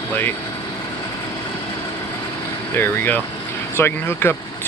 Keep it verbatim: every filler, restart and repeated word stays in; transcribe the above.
Light. There we go. So I can hook up